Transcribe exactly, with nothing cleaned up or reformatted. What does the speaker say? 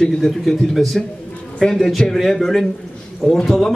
Şekilde tüketilmesi hem de çevreye böyle ortalama.